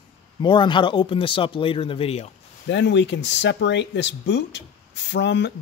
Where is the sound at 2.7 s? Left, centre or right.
Left.